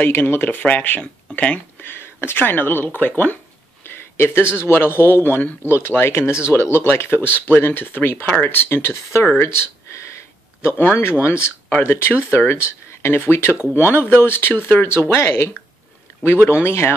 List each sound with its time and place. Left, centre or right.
0.0 s speech: left
1.8 s speech: left
3.8 s speech: left
9.8 s a sound: left
10.8 s speech: left
13.2 s speech: left